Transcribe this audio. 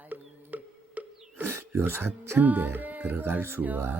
요사천대 들어갈 수가.